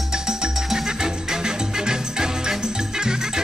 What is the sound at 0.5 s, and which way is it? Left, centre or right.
Music, centre.